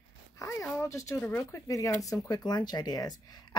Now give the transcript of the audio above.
Hi y'all, just doing a real quick video on some quick lunch ideas.